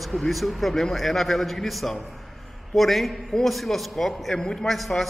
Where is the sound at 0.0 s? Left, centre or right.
Centre.